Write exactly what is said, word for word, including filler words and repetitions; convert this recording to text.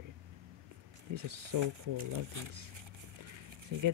These are so cool. I love these. So you get